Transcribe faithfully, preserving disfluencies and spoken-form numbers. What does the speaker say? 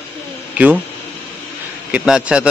क्यों? कितना अच्छा तो।